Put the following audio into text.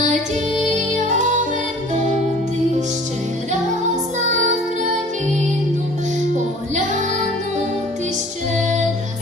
Надія вернути ще раз на Вкраїну, поглянути ще раз.